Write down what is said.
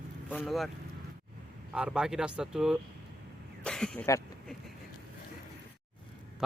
বন্ধ কর। আর বাকি রাস্তা তো। কাট।